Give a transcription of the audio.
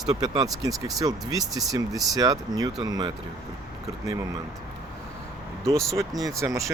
115 кінських сил, 270 ньютон-метрів. Крутний момент. До сотні ця машина.